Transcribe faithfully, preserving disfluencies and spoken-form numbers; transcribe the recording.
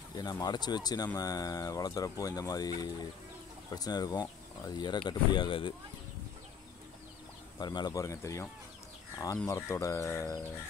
இதை நம்ம அடைச்சி வச்சு நம்ம வளர்த்துறப்போ இந்த மாதிரி பிரச்சனை இருக்கும். அது இறை கட்டுப்படி ஆகாது. பாரு மேலே பாருங்கள் தெரியும். ஆண் மரத்தோட.